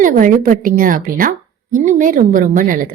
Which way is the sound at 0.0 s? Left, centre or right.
Right.